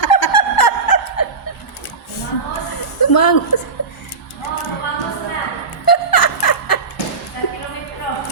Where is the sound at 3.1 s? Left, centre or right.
Left.